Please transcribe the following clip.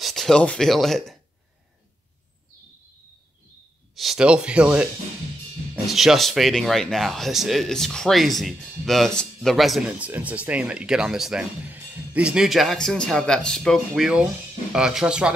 Still feel it. Still feel it. It's just fading right now. It's crazy, the resonance and sustain that you get on this thing. These new Jacksons have that spoke wheel truss rod.